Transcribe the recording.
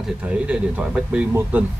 Thể thấy đây điện thoại BlackBerry Motion.